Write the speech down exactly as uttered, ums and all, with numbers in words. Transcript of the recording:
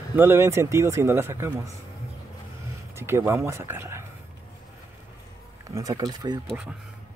No le ven sentido si no la sacamos. Así que vamos a sacarla. Vamos a sacar el Spider, porfa.